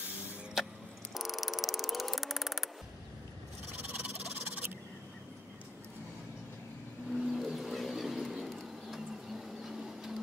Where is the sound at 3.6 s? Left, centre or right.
Right.